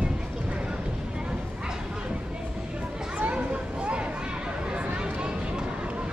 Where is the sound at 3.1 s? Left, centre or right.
Right.